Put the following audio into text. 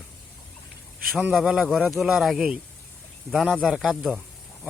সন্ধ্যাবেলা ঘরে তোলার আগেই দানাদার খাদ্য।